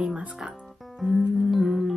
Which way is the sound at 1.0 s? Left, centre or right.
Centre.